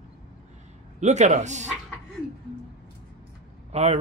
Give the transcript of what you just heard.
Look at us. All